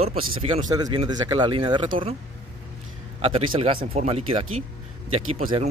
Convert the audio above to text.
Pues si se fijan ustedes, viene desde acá la línea de retorno, aterriza el gas en forma líquida aquí, y aquí pues de